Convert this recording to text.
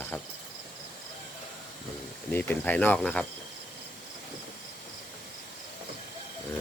ครับ นี่เป็นภายนอกนะครับ